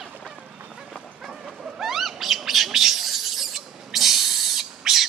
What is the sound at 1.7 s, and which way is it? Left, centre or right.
Bird, centre.